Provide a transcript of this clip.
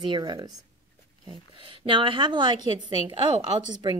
Zeros. Okay. Now I have a lot of kids think, oh, I'll just bring